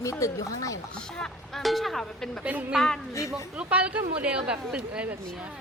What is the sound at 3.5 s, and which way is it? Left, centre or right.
A woman's voice, right.